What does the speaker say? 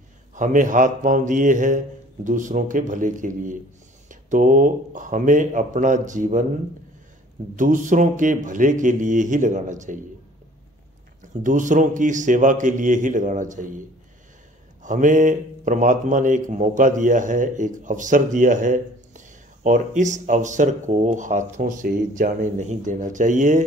हमें हाथ पांव दिए हैं दूसरों के भले के लिए, तो हमें अपना जीवन दूसरों के भले के लिए ही लगाना चाहिए, दूसरों की सेवा के लिए ही लगाना चाहिए। हमें परमात्मा ने एक मौका दिया है, एक अवसर दिया है और इस अवसर को हाथों से जाने नहीं देना चाहिए।